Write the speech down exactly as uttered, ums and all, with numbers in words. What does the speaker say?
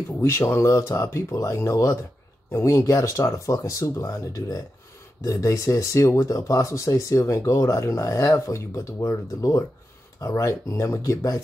We showing love to our people like no other. And we ain't got to start a fucking soup line to do that. They said, seal what the apostles say, silver and gold I do not have for you, but the word of the Lord. All right, and then we get back.